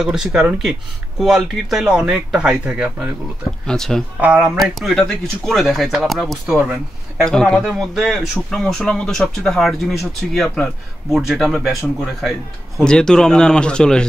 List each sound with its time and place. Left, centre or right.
0.0 s speech: centre
2.0 s speech: centre
3.6 s speech: centre
4.2 s speech: right
4.6 s speech: centre
7.6 s speech: centre
8.1 s speech: centre
11.1 s speech: centre